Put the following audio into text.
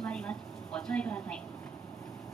まります。ご注意ください。